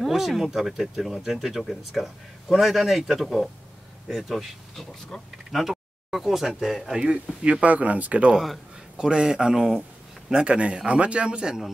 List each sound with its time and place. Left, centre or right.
0.0 s speech: centre
7.6 s speech: right
8.3 s speech: centre
8.9 s speech: centre